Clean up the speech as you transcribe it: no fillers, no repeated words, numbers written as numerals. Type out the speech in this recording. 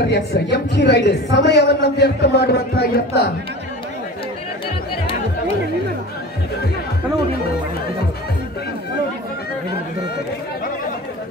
ಎಂಟಿ ride ಸಮಯವನ್ನು ವ್ಯರ್ಥ ಮಾಡುವಂತಹ ಯತ್ನ.